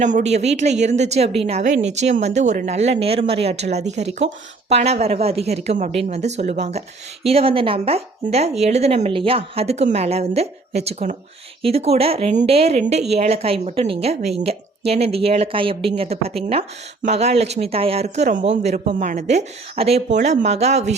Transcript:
நம்மளுடைய வீட்டில் இருந்துச்சு அப்படின்னாவே நிச்சயம் வந்து ஒரு நல்ல நேர்மறை ஆற்றல் அதிகரிக்கும், பண வரவு அதிகரிக்கும் அப்படின்னு வந்து சொல்லுவாங்க. இதை வந்து நம்ம இந்த எழுதணும் இல்லையா, அதுக்கு மேலே வந்து வச்சுக்கணும். இது கூட ரெண்டே ரெண்டு ஏலக்காய் மட்டும் நீங்கள் வைங்க. ஏன்னா இந்த ஏலக்காய் அப்படிங்கிறது பார்த்திங்கன்னா மகாலட்சுமி தாயாருக்கு ரொம்பவும் விருப்பமானது. அதே போல் மகா